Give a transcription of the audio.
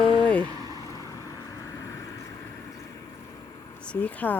ย สีขาว